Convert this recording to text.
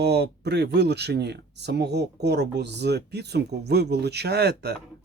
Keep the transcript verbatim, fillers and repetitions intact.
При вилученні самого коробу з підсумку ви вилучаєте.